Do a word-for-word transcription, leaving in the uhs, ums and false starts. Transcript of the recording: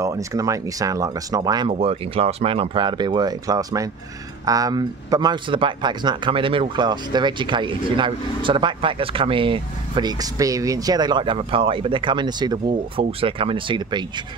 And it's gonna make me sound like a snob. I am a working class man. I'm proud to be a working class man. Um, but most of the backpackers that come here, they're middle class. They're educated, you know. So the backpackers come here for the experience. Yeah, they like to have a party, but they're coming to see the waterfalls, so they're coming to see the beach.